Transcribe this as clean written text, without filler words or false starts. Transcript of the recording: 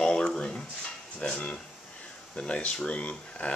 Smaller room than the nice room at